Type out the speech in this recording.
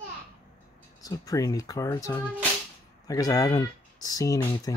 So pretty neat cards. I guess I haven't seen anything.